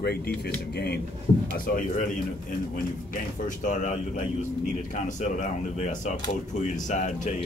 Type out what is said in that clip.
Great defensive game. I saw you early in when your game first started out, you looked like you needed to kind of settle down a little bit. I saw Coach pull you to the side and tell you